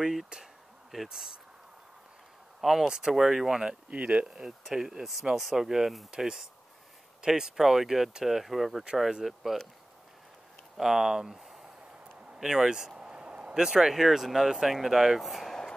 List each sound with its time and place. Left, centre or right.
0.0 s speech: centre
2.6 s speech: centre
3.9 s speech: right; by 6.0 s centre
6.1 s speech: centre
10.8 s speech: centre
13.0 s a sound: right
13.6 s speech: centre